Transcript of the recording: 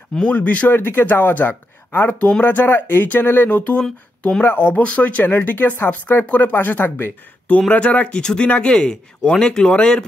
মূল বিষয়ের দিকে যাওয়া যাক। আর তোমরা যারা এই চ্যানেলে নতুন, তোমরা অবশ্যই চ্যানেলটিকে সাবস্ক্রাইব করে পাশে থাকবে। তোমরা যারা কিছুদিন আগে অনেক লড়াইয়ের